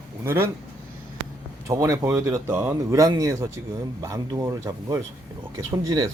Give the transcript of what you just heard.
오늘은 저번에 보여드렸던 을왕리에서 지금 망둥어를 잡은 걸 이렇게 손질해서.